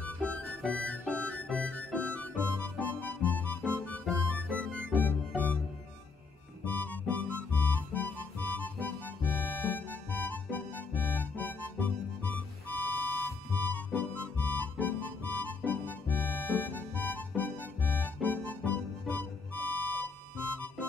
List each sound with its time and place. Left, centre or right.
0.0 s music: centre
6.6 s music: left